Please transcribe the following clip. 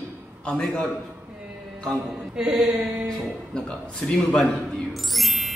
飴があるんですよ、韓国に。そう、なんかスリムバニーっていう。